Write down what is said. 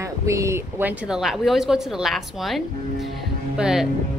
We went to the last, we always go to the last one, but.